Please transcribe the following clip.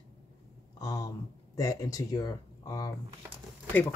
that into your paper.